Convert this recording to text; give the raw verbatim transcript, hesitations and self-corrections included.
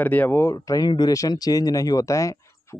कर दिया, वो training duration change नहीं होता है।